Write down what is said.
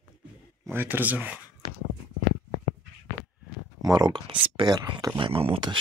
Mai târziu. Mă rog, sper că mai mă mută.